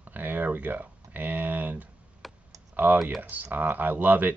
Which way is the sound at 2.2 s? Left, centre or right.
Centre.